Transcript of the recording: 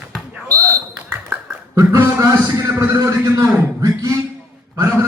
Good block ആഷിഖിനെ പ്രതിരോധിക്കുന്നു വിക്കി. മനോഹര.